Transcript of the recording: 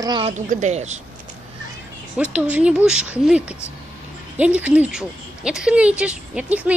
Радуга Дэш. Может, ты уже не будешь хныкать? Я не хнычу. Нет, хнычешь. Нет, не хнычешь.